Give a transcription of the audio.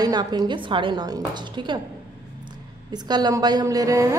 नापेंगे 9.5 inch, ठीक है। इसका लंबाई हम ले रहे हैं।